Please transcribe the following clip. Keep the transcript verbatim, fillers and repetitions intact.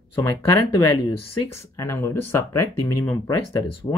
So my current value is six, and I'm going to subtract the minimum price, that is one.